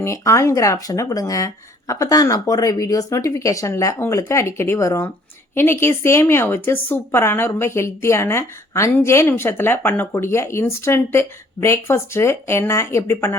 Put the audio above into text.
ஆளுங்கிற ஆப்ஷனை கொடுங்க. அப்போ தான் நான் போடுற வீடியோஸ் நோட்டிஃபிகேஷனில் உங்களுக்கு அடிக்கடி வரும். இன்றைக்கி சேமியா வச்சு சூப்பரான ரொம்ப ஹெல்த்தியான 5 நிமிஷத்தில் பண்ணக்கூடிய இன்ஸ்டன்ட்டு பிரேக்ஃபாஸ்ட்டு என்ன எப்படி பண்ண.